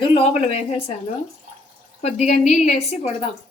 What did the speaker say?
లోపల వేసేసాను. కొద్దిగా నీళ్ళు వేసి కొడదాం.